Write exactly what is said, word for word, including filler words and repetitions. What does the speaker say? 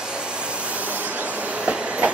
(no speech)